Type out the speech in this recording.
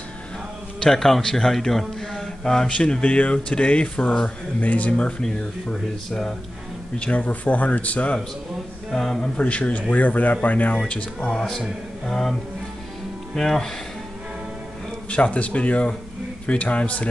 Tech Comics here, how you doing? I'm shooting a video today for Amazing Murfinator for his reaching over 400 subs. I'm pretty sure he's way over that by now, which is awesome. Now, shot this video 3 times today.